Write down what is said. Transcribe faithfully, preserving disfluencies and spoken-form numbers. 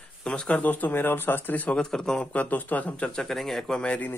नमस्कार दोस्तों, मैं राहुल शास्त्री स्वागत करता हूं आपका। दोस्तों आज हम चर्चा करेंगे एक्वामैरिन।